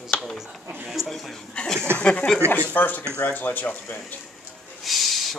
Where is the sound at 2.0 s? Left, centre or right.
Left.